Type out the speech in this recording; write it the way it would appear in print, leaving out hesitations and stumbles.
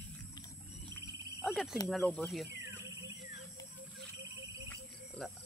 I'll get signal over here. Wala.